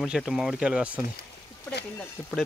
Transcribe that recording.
మామిడి చెట్టు మామిడికాయలు కాస్తుంది. ఇప్పుడే.